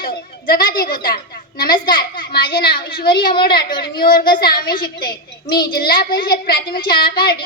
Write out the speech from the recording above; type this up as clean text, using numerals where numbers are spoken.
जगात एक होता. नमस्कार, माझे नाव ईश्वरी अमोल राठोड. मी वर्ग 6 शिकते. मी जिल्हा परिषद प्राथमिक शाळा पारडी.